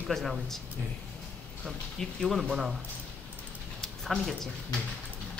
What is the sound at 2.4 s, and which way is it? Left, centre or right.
Speech, centre.